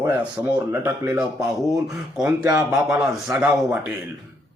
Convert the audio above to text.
डोळ्यासमोर लटकलेलं पाहून कोणत्या बापाला जगावं वाटेल?